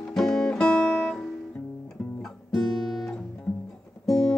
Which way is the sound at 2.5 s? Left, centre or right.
Centre.